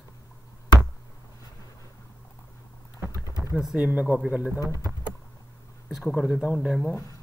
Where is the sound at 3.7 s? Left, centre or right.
Centre.